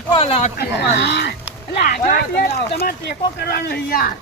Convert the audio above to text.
Cola. એટલે આગળ યાર, તમારે ટેકો કરવાનો છે યાર.